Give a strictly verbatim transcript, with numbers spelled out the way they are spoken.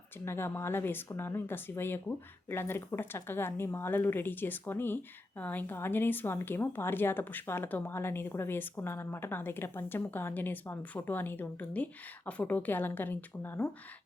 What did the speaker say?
చిన్నగా మాల వేసుకున్నాను. ఇంకా శివయ్యకు వీళ్ళందరికీ కూడా చక్కగా అన్ని మాలలు రెడీ చేసుకొని, ఇంకా ఆంజనేయ స్వామికి ఏమో పారిజాత పుష్పాలతో మాల అనేది కూడా వేసుకున్నాను అనమాట. నా దగ్గర పంచముఖ ఆంజనేయ స్వామి ఫోటో అనేది ఉంటుంది, ఆ ఫోటోకి అలంకరించుకున్నాను.